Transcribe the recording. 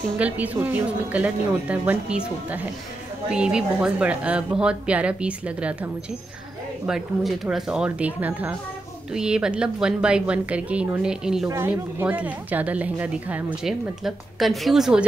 Single piece होती है, उसमें कलर नहीं होता है, वन पीस होता है। तो ये भी बहुत बड़ा, बहुत प्यारा पीस लग रहा था मुझे, बट मुझे थोड़ा सा और देखना था। तो ये मतलब one by one करके इन लोगों ने बहुत ज़्यादा लहंगा दिखाया मुझे, मतलब कंफ्यूज हो।